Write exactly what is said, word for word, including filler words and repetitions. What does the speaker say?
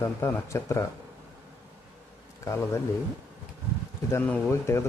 ನಕ್ಷತ್ರ ಕಾಲದಲ್ಲಿ ಇದನ್ನು ಹೋಗಿ ತೆಗೆದು.